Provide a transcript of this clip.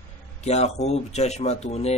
क्या खूब चश्मा तूने।